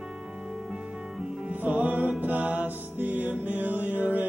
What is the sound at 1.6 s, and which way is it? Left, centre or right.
Music, right.